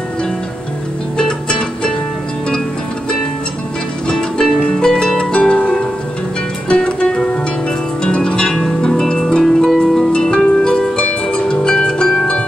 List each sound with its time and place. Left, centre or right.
1.1 s music: left
4.1 s harp: centre
6.7 s music: left
8.0 s harp: left
9.4 s harp: centre
9.8 s music: centre
10.1 s harp: left
11.3 s music: left